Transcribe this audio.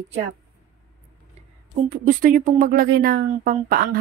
Ketchup. Kung gusto nyo pong maglagay ng pangpaanghang